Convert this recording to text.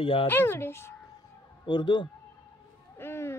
یاد۔ انگلش۔ اردو۔